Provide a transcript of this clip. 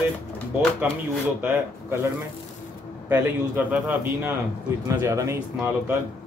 बहुत कम यूज़ होता है कलर में, पहले यूज़ करता था, अभी ना तो इतना ज़्यादा नहीं इस्तेमाल होता।